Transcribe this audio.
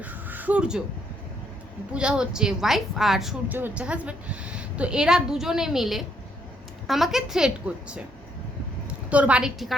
সূর্য, পূজা হচ্ছে ওয়াইফ আর সূর্য হচ্ছে হাজব্যান্ড। তো এরা দুজনে মিলে আমাকে থ্রেট করছে, তোর বাড়ির ঠিকানা।